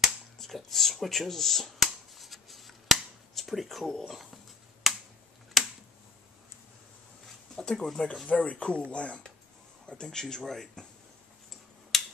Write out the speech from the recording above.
It's got switches. It's pretty cool. I think it would make a very cool lamp. I think she's right.